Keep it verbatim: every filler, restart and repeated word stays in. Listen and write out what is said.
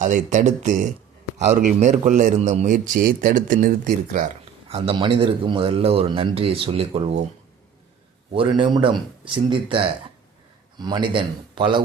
அதை தடுத்து, அவர்கள் மேற்கொள்ள இருந்த முயற்சியை தடுத்து நிறுத்தியிருக்கிறார். அந்த மனிதருக்கு முதல்ல ஒரு நன்றியை சொல்லிக்கொள்வோம். ஒரு நிமிடம் சிந்தித்த மனிதன் பல.